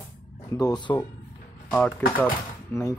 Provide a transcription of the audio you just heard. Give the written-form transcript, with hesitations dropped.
208 के साथ नहीं।